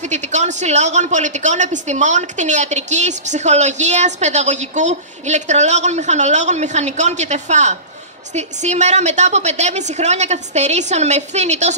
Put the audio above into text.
Φοιτητικών συλλόγων, πολιτικών επιστημών, κτηνιατρικής, ψυχολογίας, παιδαγωγικού, ηλεκτρολόγων, μηχανολόγων, μηχανικών και τεφά. Σήμερα, μετά από 5,5 χρόνια καθυστερήσεων με ευθύνη τόσο